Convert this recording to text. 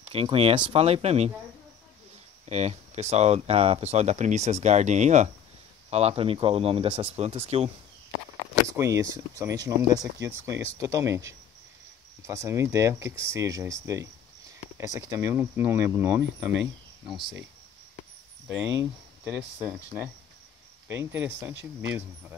Quem conhece, fala aí pra mim. É, pessoal, a pessoal da Primícias Garden aí, ó. Falar pra mim qual é o nome dessas plantas que eu desconheço. Somente o nome dessa aqui eu desconheço totalmente. Não faço a mínima ideia o que que seja isso daí. Essa aqui também eu não lembro o nome também. Não sei. Bem interessante, né? Bem interessante mesmo, galera.